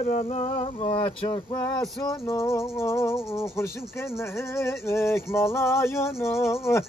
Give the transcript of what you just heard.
Ma çork sono, xurşim ke mehek malayono.